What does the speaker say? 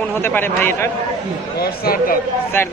হতে পারে ভাই এটার? 4 দাঁত। 4।